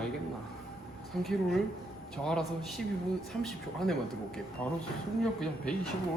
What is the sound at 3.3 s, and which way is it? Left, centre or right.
Speech, centre.